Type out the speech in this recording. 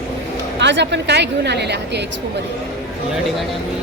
आज आपण काय घेऊन आलेले आहात या एक्सपोमध्ये? या ठिकाणी आम्ही.